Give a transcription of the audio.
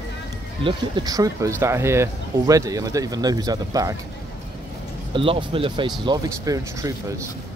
Look at the troopers that are here already, and I don't even know who's at the back. A lot of familiar faces, a lot of experienced troopers.